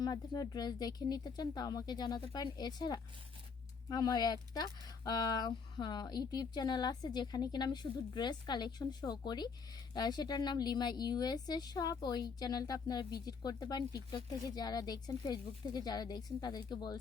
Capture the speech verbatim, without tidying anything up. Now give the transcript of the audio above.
মাধ্যমে ড্রেস দেখে নিতে চান, তা আমাকে জানাতে পারেন। এছাড়া আমার একটা ইউটিউব চ্যানেল আছে, যেখানে কিনা আমি শুধু dress collection show করি, সেটার নাম lima USA shop. ওই চ্যানেলটা আপনারা ভিজিট করতে পারেন। টিকটক থেকে যারা দেখছেন, ফেসবুক থেকে যারা দেখছেন, তাদেরকে বলছি।